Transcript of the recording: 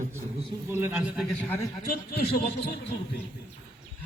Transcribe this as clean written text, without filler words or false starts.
রসুল বললেন, আজ থেকে 1450 বছর পূর্বে।